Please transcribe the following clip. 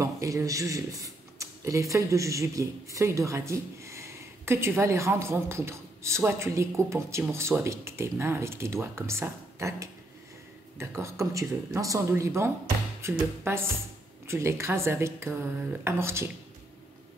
Et les feuilles de jujubier, feuilles de radis, que tu vas les rendre en poudre. Soit tu les coupes en petits morceaux avec tes mains, avec tes doigts comme ça, tac, d'accord, comme tu veux. L'encens d'oliban, tu le passes, tu l'écrases avec un mortier.